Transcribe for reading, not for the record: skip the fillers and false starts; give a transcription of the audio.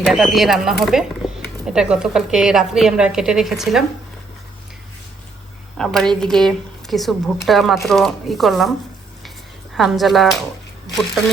Data দিয়ে রান্না হবে। এটা গতকালকে রাত্রেই আমরা কেটে রেখেছিলাম। আবার এইদিকে কিছু ভুট্টা মাত্র করলাম, হানজালা ভুট্টা।